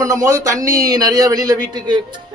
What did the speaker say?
பண்ணும்போது தண்ணி நிறைய வெளியில் வீட்டுக்கு.